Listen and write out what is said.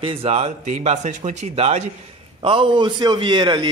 Pesado, tem bastante quantidade. Olha o seu Vieira ali.